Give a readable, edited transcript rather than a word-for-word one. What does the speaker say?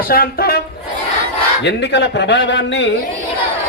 ప్రశాంత ఎన్నికల ప్రభావాన్ని.